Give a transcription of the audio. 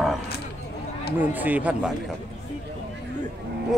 14,000 บาทครับ โอ